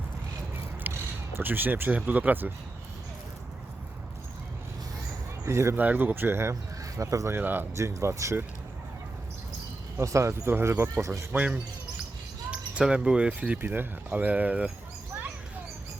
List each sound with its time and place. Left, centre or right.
0.9 s single-lens reflex camera: right
2.0 s speech: centre
5.5 s speech: right
5.7 s speech: right
6.9 s speech: right
7.3 s speech: right
7.8 s speech: right
10.0 s speech: right
11.3 s speech: centre
13.6 s speech: right